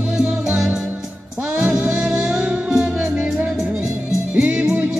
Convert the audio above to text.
Puedo dar, pasarán más de 1000 años y mucho.